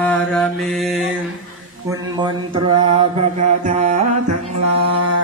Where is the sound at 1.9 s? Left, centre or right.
Centre.